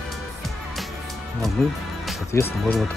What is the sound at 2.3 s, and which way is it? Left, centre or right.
Speech, centre.